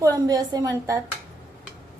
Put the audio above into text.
कोळंबी असे म्हणतात.